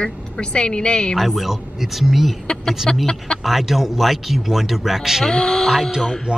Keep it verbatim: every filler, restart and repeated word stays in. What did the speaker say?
Or say any names. I will. It's me. It's me. I don't like you, One Direction. I don't want.